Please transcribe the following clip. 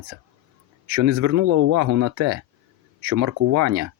Що не звернула увагу на те, що маркування.